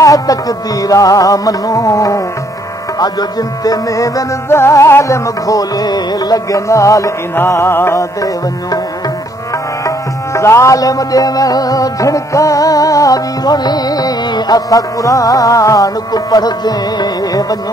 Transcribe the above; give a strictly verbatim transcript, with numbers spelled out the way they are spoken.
तकदीरां मन्नू। अज जिनते नेवन ज़ालिम घोले लगे नाल इन्हां दे वन्नू। ज़ालिम देवन झिड़का वीरोनी असां कुरान को पढ़दे वञूं।